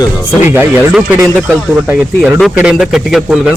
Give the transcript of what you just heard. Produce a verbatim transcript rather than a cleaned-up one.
Sir, ಈಗ ಎರಡೂ ಕಡೆಯಿಂದ ಕಲ್ಲು ತೂರಾಟ ಆಗೈತಿ, ಎರಡೂ ಕಡೆಯಿಂದ ಕಟ್ಟಿಗೆ ಕೋಲ್ಗಳನ್ನ.